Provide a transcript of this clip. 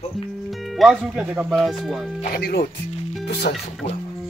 Wazuuke nteka balansi wange. Landlord, tusanyusa okulaba.